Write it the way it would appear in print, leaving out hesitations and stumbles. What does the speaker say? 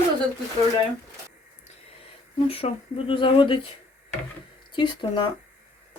Розетку відправляю. Ну що, буду заводити тісто на.